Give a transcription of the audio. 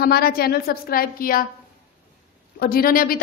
हमारा channel subscribe किया और जिन्होंने अभी।